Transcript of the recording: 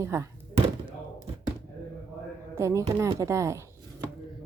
ค่ะ แต่นี่ก็น่าจะได้